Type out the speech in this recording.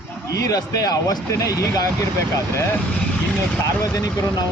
ಈ ರಸ್ತೆಯ ಅವಸ್ಥೆನೇ ಹೀಗಾಗಿರ್ಬೇಕಾದ್ರೆ ಇನ್ನು ಸಾರ್ವಜನಿಕರು ನಾವು.